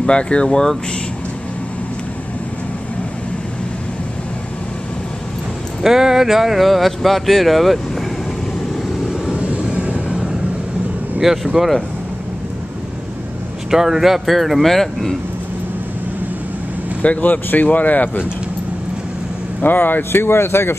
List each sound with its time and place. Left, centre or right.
0.0 s speech: left
5.8 s speech: centre
9.3 s vehicle: right
11.1 s speech: centre
13.7 s speech: centre
17.0 s speech: left
19.6 s speech: left